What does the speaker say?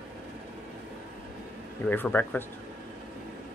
You ready for breakfast?